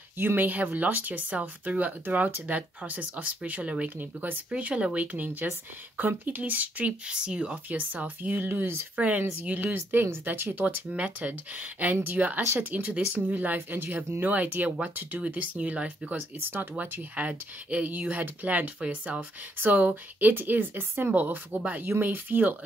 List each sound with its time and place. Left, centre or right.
0.2 s speech: right
7.1 s speech: centre
7.7 s speech: right
8.9 s speech: right
9.2 s speech: right
10.5 s speech: right
12.4 s speech: right
12.7 s speech: right
14.2 s speech: right
16.3 s speech: right
17.1 s speech: right
19.6 s speech: right